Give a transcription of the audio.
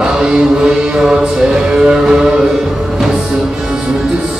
Alleyway your terror glistens with.